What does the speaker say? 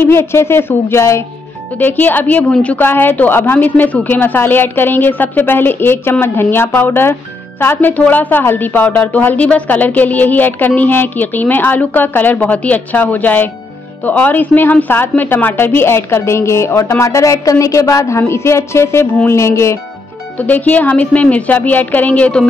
भी अच्छे से सूख जाए। तो देखिए अब ये भुन चुका है। तो अब हम इसमें सूखे मसाले ऐड करेंगे। सबसे पहले 1 चम्मच धनिया पाउडर, साथ में थोड़ा सा हल्दी पाउडर। तो हल्दी बस कलर के लिए ही ऐड करनी है कि कीमे आलू का कलर बहुत ही अच्छा हो जाए। तो और इसमें हम साथ में टमाटर भी ऐड कर देंगे और टमाटर ऐड करने के बाद हम इसे अच्छे से भून लेंगे। तो देखिए हम इसमें मिर्चा भी ऐड करेंगे। तो।